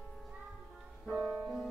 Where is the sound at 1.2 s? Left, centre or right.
Centre.